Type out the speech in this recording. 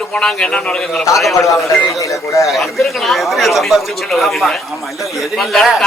போனாங்க என்ன நடக்குங்கிற பயம் தாக்கப்படுவாங்கன்ற ரீதியில கூட வந்திருக்கலாம். துணிச்சல் அவருக்கு இல்லை. ஆமா, இல்ல எதிரி இல்ல.